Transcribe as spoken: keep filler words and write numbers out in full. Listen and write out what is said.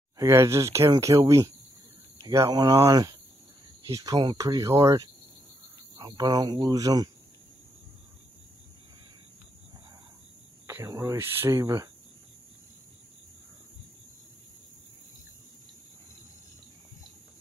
Hey guys, this is Kevin Kilby. I got one on. He's pulling pretty hard. I hope I don't lose him. Can't really see, but.